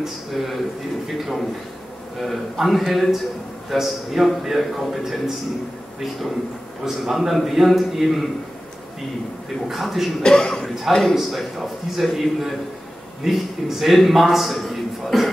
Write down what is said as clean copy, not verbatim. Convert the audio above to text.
Die Entwicklung anhält, dass mehr und mehr Kompetenzen Richtung Brüssel wandern, während eben die demokratischen Rechte, die Beteiligungsrechte auf dieser Ebene nicht im selben Maße jedenfalls.